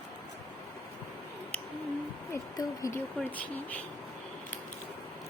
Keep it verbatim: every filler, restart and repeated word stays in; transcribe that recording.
এই তো ভিডিও করছি।